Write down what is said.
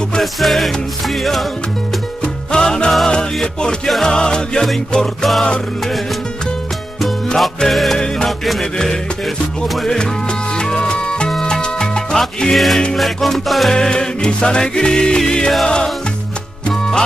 Presencia, a nadie, porque a nadie ha de importarle la pena que me dejes como herencia. ¿A quién le contaré mis alegrías?